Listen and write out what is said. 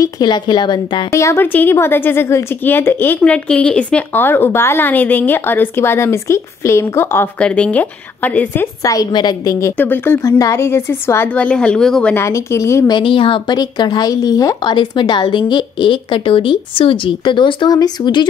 खिला खिला बनता है। तो यहाँ पर चीनी बहुत अच्छे से घुल चुकी है, तो 1 मिनट के लिए इसमें और उबाल आने देंगे और उसके बाद हम इसकी फ्लेम को ऑफ कर देंगे और इसे साइड में रख देंगे। तो बिल्कुल भंडारे जैसे स्वाद वाले हलवे को बनाने के लिए मैंने यहाँ पर एक कढ़ाई ली है और इसमें डाल देंगे 1 कटोरी सूजी। तो दोस्तों हमें सूजी